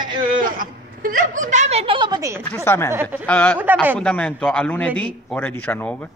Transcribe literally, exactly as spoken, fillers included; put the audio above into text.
L'appuntamento non lo potete. Giustamente. Eh, Appuntamento. Appuntamento a lunedì, ore diciannove.